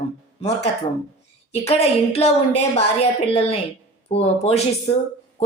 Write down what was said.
మూర్ఖత్వం. ఇక్కడ ఇంట్లో ఉండే భార్య పిల్లల్ని పోషిస్తూ.